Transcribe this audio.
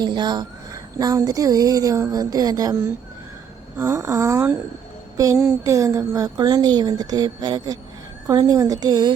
நான் வந்துட்டு இதை வந்து அந்த ஆண் பெண்ட்டு அந்த குழந்தையை வந்துட்டு பிறகு குழந்தை வந்துட்டு.